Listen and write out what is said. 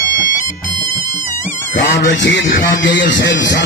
Khan Rashid Khan Jair Sahib.